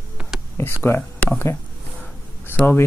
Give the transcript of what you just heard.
square. Okay, so we